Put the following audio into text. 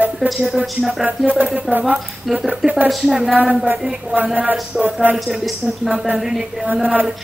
దప్పిక చేత వచ్చిన ప్రతి ఒక్కరికి ప్రభా నువ్వు తృప్తిపరిచిన విధానం బట్టి నీకు వందనాలు స్తోత్రాలు చెల్లిస్తుంటున్నాం తండ్రి. నీకు వందనాలు.